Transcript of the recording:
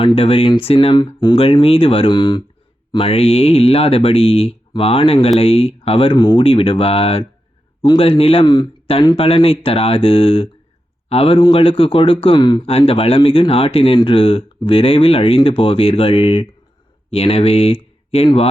ஆண்டவரின் சினம் உங்கள் மீது வரும். மழையே இல்லாதபடி வானங்களை அவர் மூடிவிடுவார். உங்கள் நிலம் தன் பலனைத் தராது. அவர் உங்களுக்கு கொடுக்கும் அந்த வளமிகு நாட்டினின்று விரைவில் அழிந்து போவீர்கள். எனவே என்